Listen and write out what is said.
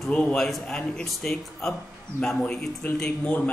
Row wise, and it's take up memory. It will take more